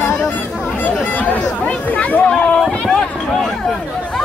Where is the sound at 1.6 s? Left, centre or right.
Left.